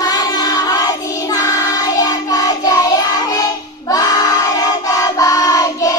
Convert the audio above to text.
ಅಧಿನಾಯಕ ಜಯ ಹೇ Bharat ಭಾಗ್ಯ.